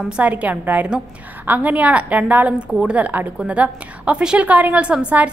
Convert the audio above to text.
സംസാരിക്കാറുണ്ടായിരുന്നു. അങ്ങനെയാണ് രണ്ടാളും കൂടുതൽ അടുക്കുന്നത്. ഒഫീഷ്യൽ കാര്യങ്ങൾ സംസാരിച്ച്.